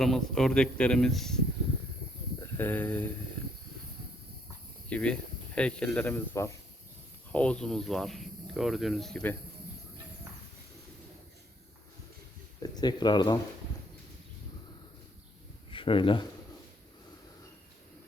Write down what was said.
Ördeklerimiz gibi heykellerimiz var. Havuzumuz var. Gördüğünüz gibi. Ve tekrardan şöyle.